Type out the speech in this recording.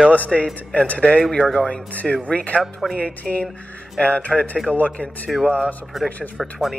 Real Estate, and today we are going to recap 2018 and try to take a look into some predictions for